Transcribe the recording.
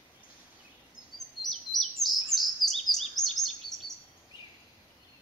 (no speech)